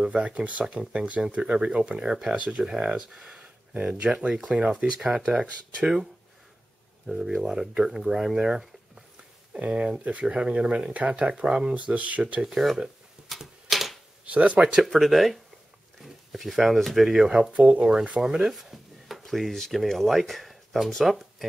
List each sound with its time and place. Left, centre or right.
0.0 s speech: right
2.3 s speech: right
2.6 s speech: centre
7.1 s speech: centre
9.5 s speech: right
12.4 s speech: centre
12.6 s typewriter: centre
14.2 s speech: right
14.9 s speech: centre
17.2 s speech: centre
17.5 s speech: right
18.3 s speech: centre